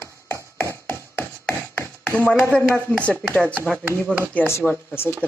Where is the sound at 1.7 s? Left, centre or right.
Left.